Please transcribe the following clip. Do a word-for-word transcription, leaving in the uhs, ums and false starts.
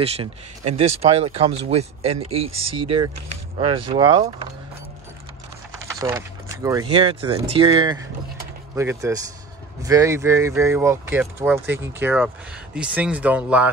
And this Pilot comes with an eight-seater as well. So if you go right here to the interior, look at this. Very, very, very well kept, well taken care of. These things don't last.